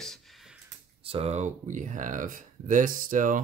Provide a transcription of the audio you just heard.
So we have this still.